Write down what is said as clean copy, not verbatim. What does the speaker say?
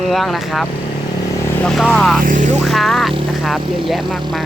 มืองนะครับ แล้วก็มีลูกค้านะครับ เยอะแยะมากมาย